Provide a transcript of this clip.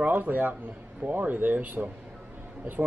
Crosley out in the quarry there, so that's one.